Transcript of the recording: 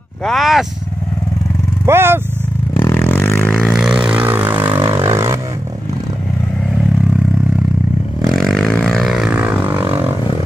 Gas. Bos.